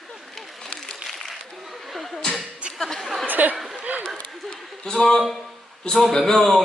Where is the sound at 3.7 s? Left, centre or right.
Right.